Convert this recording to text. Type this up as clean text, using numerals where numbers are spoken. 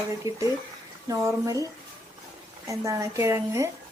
ഇട്ട് നോർമൽ എന്താണ് കിഴങ്ങ്.